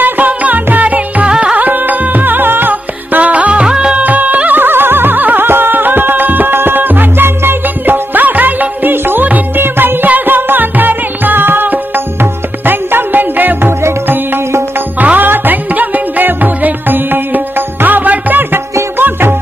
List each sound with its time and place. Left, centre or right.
0.0 s music: right
4.0 s music: right